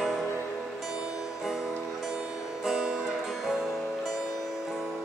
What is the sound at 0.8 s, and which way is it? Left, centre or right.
Music, centre.